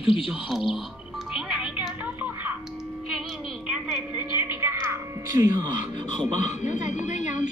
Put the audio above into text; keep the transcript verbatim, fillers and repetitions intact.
个比较好啊？请哪一个都不好，建议你干脆辞职比较好。这样啊，好吧。牛仔裤跟洋。